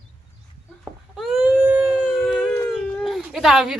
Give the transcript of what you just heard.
એ તો આવશે.